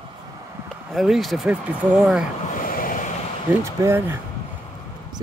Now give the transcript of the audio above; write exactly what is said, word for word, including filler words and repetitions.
At least a fifty-four inch bed.